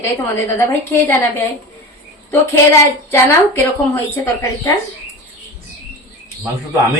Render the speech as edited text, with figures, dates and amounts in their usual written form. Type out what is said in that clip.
এটাই তোমাদের দাদাভাই খেয়ে জানাবে। তো খেয়ে জানাও কিরকম হয়েছে তরকারিটা। মাংস তো আমি।